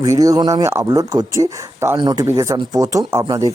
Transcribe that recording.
ভিডিওগুলো আমি আপলোড করছি তার নোটিফিকেশান প্রথম আপনাদের।